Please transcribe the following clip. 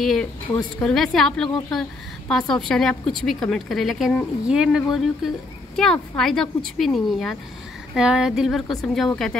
ये पोस्ट करूँ। वैसे आप लोगों के पास ऑप्शन है, आप कुछ भी कमेंट करें, लेकिन ये मैं बोल रही हूँ कि क्या फ़ायदा, कुछ भी नहीं है यार। दिलबर को समझा, वो कहता है।